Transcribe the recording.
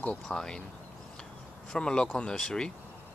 Pine from a local nursery.